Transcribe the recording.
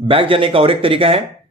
back जाने का और एक तरीका है,